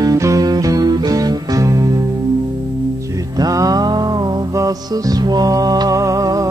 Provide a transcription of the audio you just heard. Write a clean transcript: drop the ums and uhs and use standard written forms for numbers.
Tu t'en vas ce soir.